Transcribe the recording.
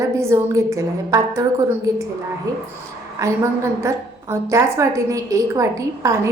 भिजवून घेतलेलं आहे, पातळ करून घेतलेलं आहे. आणि मग नंतर त्याच वाटीने एक वाटी पाणी.